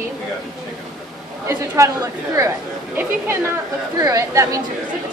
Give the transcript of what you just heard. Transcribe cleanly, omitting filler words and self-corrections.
Is to try to look through it. If you cannot look through it, that means your precipitate.